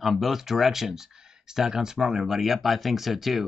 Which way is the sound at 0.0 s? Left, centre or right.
Centre.